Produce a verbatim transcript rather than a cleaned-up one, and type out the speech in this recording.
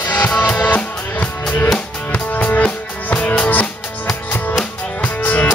All time.